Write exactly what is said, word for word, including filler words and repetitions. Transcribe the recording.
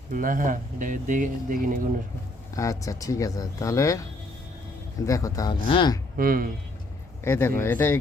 না, এটা দেখে- দেখিনি কোনো সময়। আচ্ছা ঠিক আছে, তাহলে দেখো তাহলে, হ্যাঁ। হুম। এই দেখো, এটা।